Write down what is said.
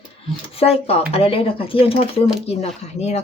ไส้กรอกอะไรเล็กนะคะที่ยังชอบซื้อมากินนะคะนี่ละ